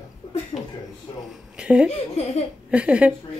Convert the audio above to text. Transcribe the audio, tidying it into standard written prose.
Okay, so.